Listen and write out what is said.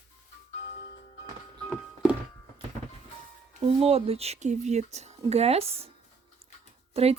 Лодочки від Guess.